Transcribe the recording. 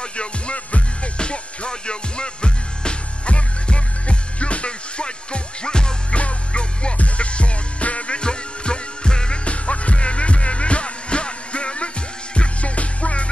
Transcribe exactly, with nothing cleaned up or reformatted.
You living, oh fuck how you living. Un unforgiving psycho drip murderer. It's organic, don't don't panic. I can it, it, god, god damn it, schizophrenic.